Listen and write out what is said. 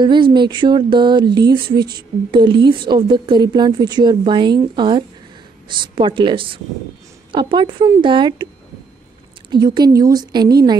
Always make sure the leaves of the curry plant which you are buying are spotless. Apart from that, you can use any